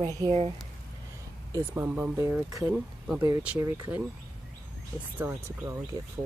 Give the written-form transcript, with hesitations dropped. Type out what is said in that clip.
Right here is my mulberry cutting, mulberry cherry cutting. It's starting to grow and get full.